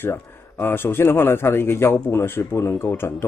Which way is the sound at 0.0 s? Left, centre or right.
Left.